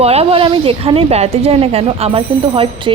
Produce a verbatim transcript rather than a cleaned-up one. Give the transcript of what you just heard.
বরাবর আমি যেখানেই বেড়াতে যাই না কেন, আমার কিন্তু হয় ট্রেন।